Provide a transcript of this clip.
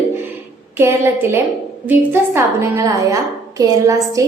കേരളത്തിലെ വിവിധ സ്ഥാപനങ്ങളായ കേരള സ്റ്റേറ്റ്